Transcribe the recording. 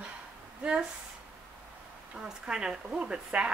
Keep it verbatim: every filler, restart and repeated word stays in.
This, oh, it's kind of a little bit sad.